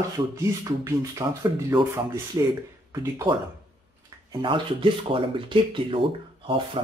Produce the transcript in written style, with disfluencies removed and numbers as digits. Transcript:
Also, these two beams transfer the load from the slab to the column. And also this column will take the load half from